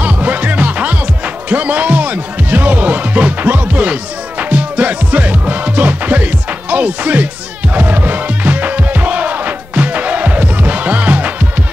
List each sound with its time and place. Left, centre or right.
0.0 s music: right